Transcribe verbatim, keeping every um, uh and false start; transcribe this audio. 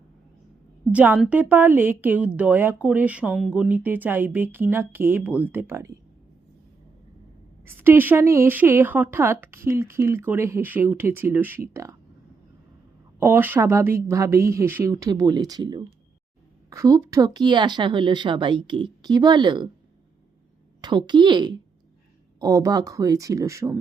জানতে পারলে কেউ দয়া করে সঙ্গ নিতে চাইবে কিনা কে বলতে পারে। স্টেশনে এসে হঠাৎ খিলখিল করে হেসে উঠেছিল সীতা। অস্বাভাবিকভাবেই হেসে উঠে বলেছিল, খুব ঠকিয়ে আসা হলো সবাইকে, কি বলো? ঠকিয়ে? অবাক হয়েছিল সমীর।